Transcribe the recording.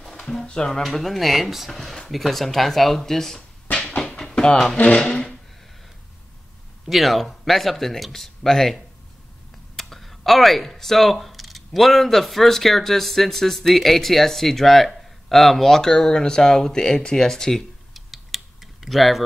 So remember the names, because sometimes I'll just, you know, mess up the names. But hey. Alright, so one of the first characters, since it's the AT-ST Walker, we're going to start out with the AT-ST driver.